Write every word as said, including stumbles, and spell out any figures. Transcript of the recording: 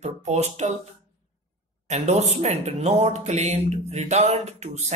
Postal endorsement not claimed returned to.